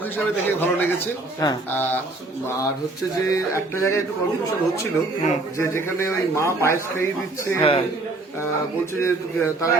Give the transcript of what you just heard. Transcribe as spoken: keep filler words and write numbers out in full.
হিসাবে দেখে ভালো লেগেছে। হ্যাঁ। আহ, আর হচ্ছে যে একটা জায়গায় একটু কনফিউশন হচ্ছিল যে যেখানে ওই মা পায়েস খাইয়ে দিচ্ছে, হ্যাঁ। আহ, বলছে যে তার।